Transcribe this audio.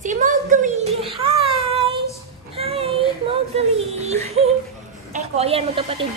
Si Mowgli! Hi! Hi, Mowgli! Echo, ayan, magkapatid.